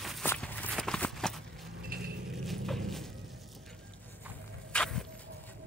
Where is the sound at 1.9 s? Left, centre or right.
Right.